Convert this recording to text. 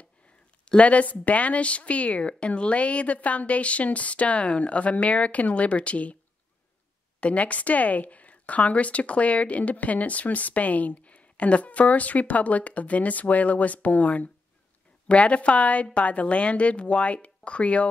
"Let us banish fear and lay the foundation stone of American liberty." The next day, Congress declared independence from Spain, and the First Republic of Venezuela was born. Ratified by the landed white Creole.